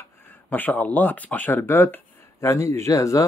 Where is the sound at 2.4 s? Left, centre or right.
Left.